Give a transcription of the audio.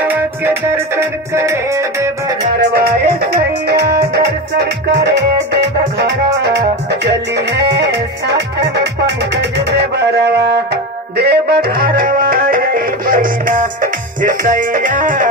के दर्शन करे देव घरवा ए सैया, दर्शन करे देव घरवा। चली है साथ में पंकज देवरवा, देव घरवा जइबैना ए सैया।